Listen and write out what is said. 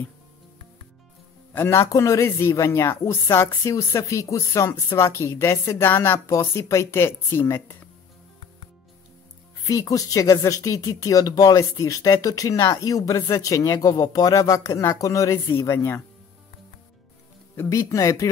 Nakon orezivanja u saksiju sa fikusom svakih 10 dana posipajte cimet. Fikus će ga zaštititi od bolesti i štetočina i ubrzat će njegov oporavak nakon orezivanja. Bitno je pri